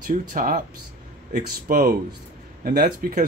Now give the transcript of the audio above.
Two tops exposed, and that's because